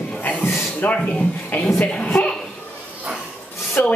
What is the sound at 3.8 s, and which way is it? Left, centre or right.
Speech, left.